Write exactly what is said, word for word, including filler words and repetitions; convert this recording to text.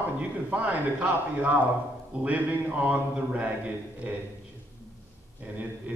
And you can find a copy of Living on the Ragged Edge. And it,